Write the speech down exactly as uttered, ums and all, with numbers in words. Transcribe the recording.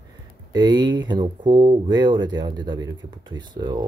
A 해놓고 where에 대한 대답이 이렇게 붙어 있어요.